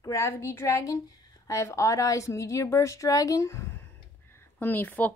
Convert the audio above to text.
Gravity Dragon. I have Odd Eyes Meteorburst Dragon. Let me